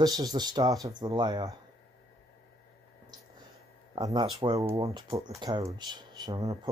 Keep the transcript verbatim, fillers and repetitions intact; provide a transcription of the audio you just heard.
This is the start of the layer, and that's where we want to put the codes. So I'm going to put